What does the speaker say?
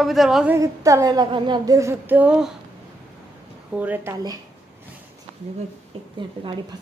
अभी दरवाजे के ताले लगाने, आप देख सकते हो पूरे ताले। देखो एक यहाँ पे गाड़ी फंस।